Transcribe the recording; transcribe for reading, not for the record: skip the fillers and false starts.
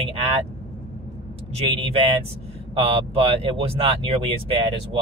At JD Vance, but it was not nearly as bad as what